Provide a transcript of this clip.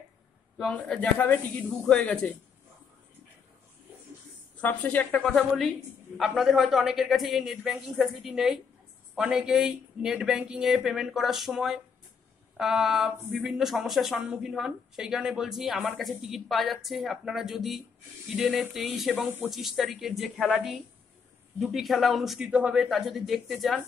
এবং দেখাবে ticket book হয়ে গেছে। সবশেষে একটা কথা বলি, আপনাদের হয়তো অনেকের কাছে এই net banking facility নেই। অনেকেই নেট ব্যাঙ্কিংয়ে পেমেন্ট করার সময় বিভিন্ন সমস্যার সম্মুখীন হন। সেই কারণে বলছি, আমার কাছে টিকিট পাওয়া যাচ্ছে। আপনারা যদি ইডেনে 23 এবং 25 তারিখের যে খেলাটি, দুটি খেলা অনুষ্ঠিত হবে, তা যদি দেখতে চান।